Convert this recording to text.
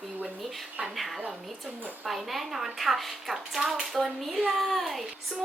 วันนี้ปัญหาเหล่านี้จะหมดไปแน่นอนค่ะ กับเจ้าตัวนี้เลย